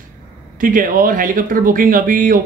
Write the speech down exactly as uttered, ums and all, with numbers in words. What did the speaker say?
ठीक है। और हेलीकॉप्टर बुकिंग अभी।